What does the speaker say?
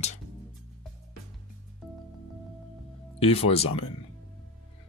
Efeu sammeln.